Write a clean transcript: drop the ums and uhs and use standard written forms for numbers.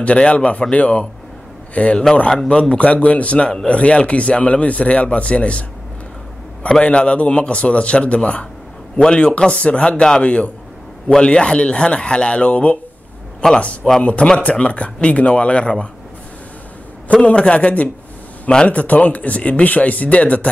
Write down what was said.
Jarayaal baa fadhiya oo dhowr xadbood buu kaa goyn, isna riyaalkiisi ama labadiisa riyaal baad siinaysa. Waxba inaad adigu maqas wadad shardi ma aha. Walyuqasir, ha gaabiyo, walyaxlil, hana xalaaloobo. Khalaas, waa mutamatic marka, dhiigna waa laga rabaa. Uma markaa kadib maalinta 10 bishu ay 8da tahay.